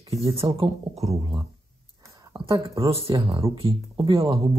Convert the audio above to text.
Keď je celkom okrúhla. A tak roztiahla ruky, objala hubu.